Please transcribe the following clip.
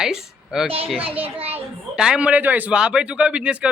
આવીશ. Okay, time મળે તો આવીશ. વાહ ભાઈ, તું કયો બિઝનેસ?